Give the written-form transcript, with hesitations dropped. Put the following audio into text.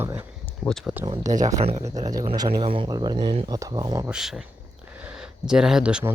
হবে। ভোজপত্রের মধ্যে জাফরান কালি দ্বারা যে কোনো শনি বা মঙ্গলবার দিন অথবা অমাবস্যায়। জেরাহে দুশ্মন।